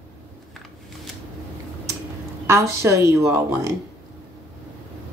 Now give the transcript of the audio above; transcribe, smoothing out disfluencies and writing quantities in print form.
I'll show you all one.